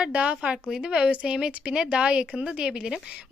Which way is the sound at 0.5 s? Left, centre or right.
Centre.